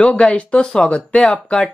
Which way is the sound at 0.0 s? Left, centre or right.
Left.